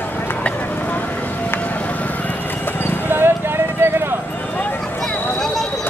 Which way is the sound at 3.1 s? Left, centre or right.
Right.